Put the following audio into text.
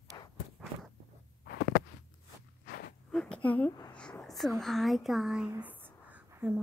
Okay, so hi guys. I'm